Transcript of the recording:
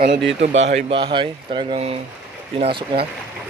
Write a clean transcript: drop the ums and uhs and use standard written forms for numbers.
Ano dito, bahay-bahay, talagang pinasok na.